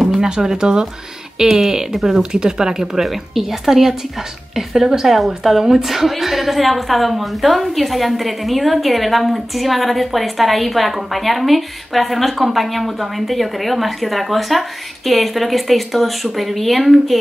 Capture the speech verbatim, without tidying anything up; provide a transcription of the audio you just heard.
Mina sobre todo, eh, de productitos para que pruebe. Y ya estaría, chicas. Espero que os haya gustado mucho. Espero que os haya gustado un montón, que os haya entretenido, que de verdad muchísimas gracias por estar ahí, por acompañarme, por hacernos compañía mutuamente, yo creo, más que otra cosa. Que espero que estéis todos súper bien, que